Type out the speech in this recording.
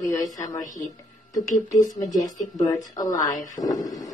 Summer heat to keep these majestic birds alive.